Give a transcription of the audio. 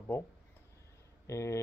Bom?